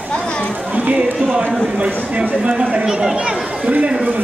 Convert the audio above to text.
池とはありますけど、1失点をしてしまいましたけども、それ以外の部分。